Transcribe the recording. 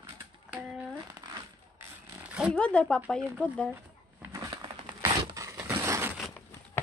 Oh, you go there, Papa. You go there.